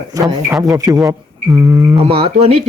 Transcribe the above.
3 ขวบ 4 ขวบ เอามาตัวนิด